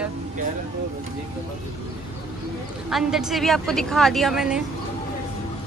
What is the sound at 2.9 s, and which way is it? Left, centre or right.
A woman's voice, centre.